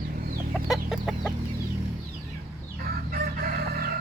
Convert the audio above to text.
(no speech)